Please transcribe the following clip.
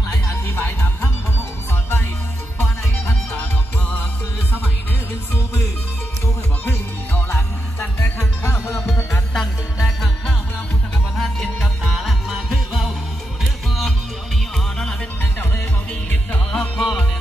หลายอธิบายตามคำพระองค์สอนไว้ บ่ได้ทันตาดอกพอคือสมัยเด้อเป็นสู่มือ สู่มือบ่คือเอาหลัง ตั้งแต่ครั้งคราวเมื่อพุทธกาล ตั้งแต่ครั้งคราวเมื่อพุทธกาลประทานเห็นกับตาหลังมาคือเว้า เด้อพ่อ เดี๋ยวนี้อ่อนละเป็นแม่เจ้าเลยบ่มีเห็นดอกพ่อแน่